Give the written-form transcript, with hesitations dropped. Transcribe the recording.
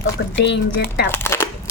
ఒక డేంజర్ తప్పు.